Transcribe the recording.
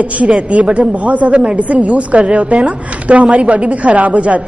अच्छी रहती है, बट हम बहुत ज़्यादा मेडिसिन यूज़ कर रहे होते हैं ना तो हमारी बॉडी भी ख़राब हो जाती।